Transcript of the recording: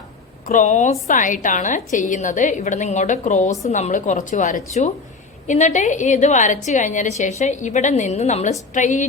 Cross ആയിട്ടാണ് ചെയ്യുന്നത്. ഇവിടെ നിന്ന് ഇങ്ങോട്ട് ക്രോസ് നമ്മൾ കുറച്ച് വരച്ചു. എന്നിട്ട് ഇത് വരച്ചു കഴിഞ്ഞതിന് ശേഷം ഇവിടെ നിന്ന് നമ്മൾ സ്ട്രെയിറ്റ്